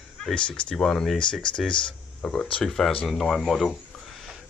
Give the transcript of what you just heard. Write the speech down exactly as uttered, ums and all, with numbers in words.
E sixty-one and the E sixties. I've got a two thousand nine model.